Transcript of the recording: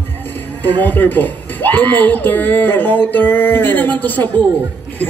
Promoter po. Promoter. Promoter. Hindi naman to shabu.